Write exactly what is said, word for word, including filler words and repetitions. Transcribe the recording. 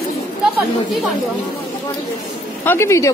अघि भिडियो।